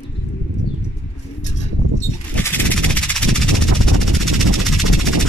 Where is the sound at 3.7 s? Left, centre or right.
Right.